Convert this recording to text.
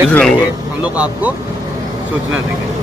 हम लोग आपको सूचना देंगे।